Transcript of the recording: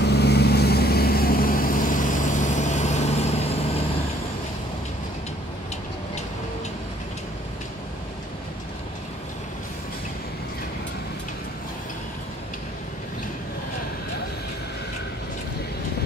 (no speech)